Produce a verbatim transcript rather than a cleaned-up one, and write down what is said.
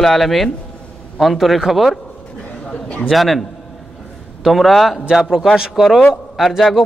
আলামিন অন্তরের খবর জানেন। তোমরা যা প্রকাশ করো আর যা।